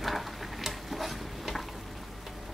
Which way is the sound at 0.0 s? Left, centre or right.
Centre.